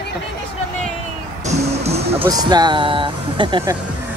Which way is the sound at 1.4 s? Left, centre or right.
Centre.